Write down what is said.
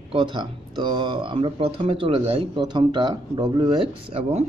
কথা। তো আমরা প্রথমে চলে যাই, প্রথমটা WX এবং।